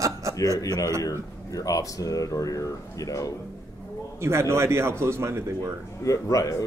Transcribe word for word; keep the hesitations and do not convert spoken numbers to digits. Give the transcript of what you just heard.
You're, you know, you're, you're obstinate, or you're, you know. You had no idea how closed-minded they were. Right.